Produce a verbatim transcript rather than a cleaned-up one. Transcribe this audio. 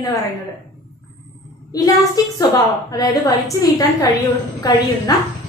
എന്ന് പറയുന്നത്. ഇലാസ്റ്റിക് സ്വഭാവം, അതായത് വലിച്ചു നീട്ടാൻ കഴിയു കഴിയുന്ന.